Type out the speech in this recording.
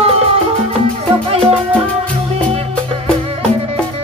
Sok ayo.